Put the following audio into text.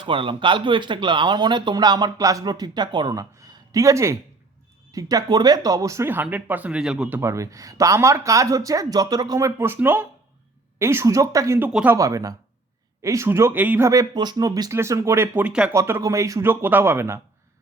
করালাম, কালকেও extra class. আমার মনে হয় তোমরা আমার ক্লাসগুলো ঠিকঠাক করো না, ঠিক আছে? ঠিকঠাক করবে তো অবশ্যই 100% রেজাল্ট করতে পারবে। তো আমার কাজ হচ্ছে যত রকমের প্রশ্ন, এই সুযোগটা কিন্তু কোথাও পাবে না। এই সুযোগ, এইভাবে প্রশ্ন বিশ্লেষণ করে পরীক্ষা কত রকম, এই সুযোগ কোথাও পাবে না।